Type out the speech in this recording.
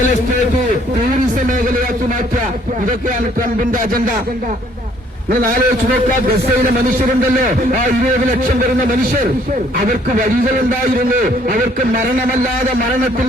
Estate tourism മേഖലയാക്കി മാറ്റുക. ഇതൊക്കെയാണ് ട്രംപിന്റെ അജണ്ട. നിങ്ങൾ ആലോചിച്ച് നോക്കുക, ഗസയിലെ മനുഷ്യരുണ്ടല്ലോ, ആ 20 ലക്ഷം വരുന്ന മനുഷ്യർ, അവർക്ക് വഴികളുണ്ടായിരുന്നു. അവർക്ക് മരണമല്ലാതെ മരണത്തിൽ.